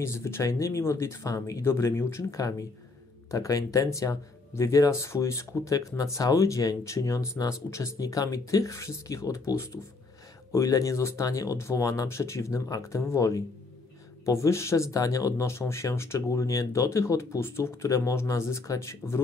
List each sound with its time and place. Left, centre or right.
0.0 s speech: left
3.3 s speech: left